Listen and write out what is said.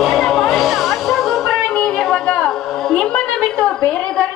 ನನ್ನ ಬಾಳಿನ ಆಶಾಗೋಪುರವೇ ನೀವಿರುವಾಗ ನಿಮ್ಮನ್ನ ಬಿಟ್ಟು ಬೇರೆ ದಾರಿ.